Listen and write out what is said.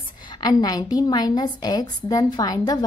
and 19 minus x, then find the